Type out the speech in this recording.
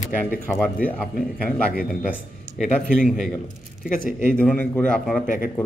Candy খাবার দিয়ে আপনি এখানে লাগিয়ে দেন, ব্যাস এটা ফিলিং হয়ে গেল, ঠিক আছে। এই ধরনের করে আপনারা প্যাকেট করবেন।